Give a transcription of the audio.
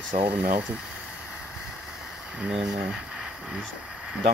Solder melted, and then just dunk.